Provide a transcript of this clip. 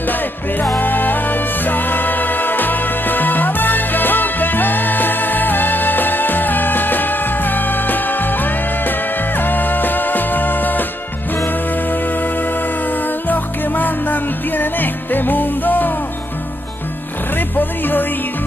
La esperanza. Los que mandan tienen este mundo repodrido y